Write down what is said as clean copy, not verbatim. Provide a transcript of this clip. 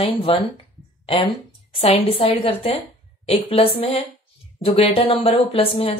1 m। Sign decide करते हैं, एक प्लस में है, जो ग्रेटर नंबर है वो प्लस में है।